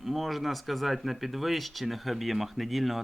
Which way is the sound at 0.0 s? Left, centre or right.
Centre.